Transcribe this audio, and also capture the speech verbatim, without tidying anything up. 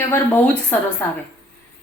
Flavour બહુ જ સરસ આવે.